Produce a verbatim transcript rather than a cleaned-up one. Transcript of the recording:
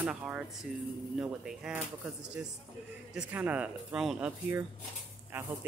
Kinda hard to know what they have because it's just, just kinda thrown up here. I hope